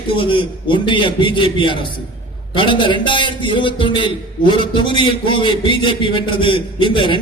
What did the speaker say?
ஒன்றிய பிஜேபி அரசு. கடந்த 2021 ஒரு தொகுதியில் கோவை பிஜேபி வென்றது. இந்த